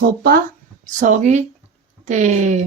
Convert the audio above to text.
کھوپا، سوگی تے۔